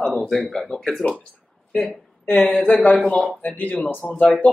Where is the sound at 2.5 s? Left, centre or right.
Centre.